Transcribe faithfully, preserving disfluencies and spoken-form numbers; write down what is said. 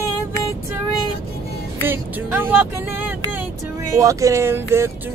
In victory. Victory. I'm walking in victory. Walking in victory.